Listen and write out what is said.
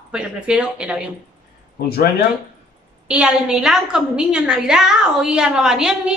Pero prefiero el avión. ¿Un sueño? Ir a Disneyland con mis niños en Navidad o ir a Rovaniemi.